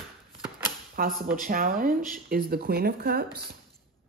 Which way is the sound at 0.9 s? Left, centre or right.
Right.